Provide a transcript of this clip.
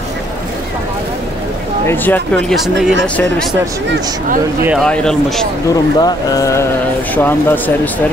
Ecyad bölgesinde yine servisler 3 bölgeye ayrılmış durumda. Şu anda servisler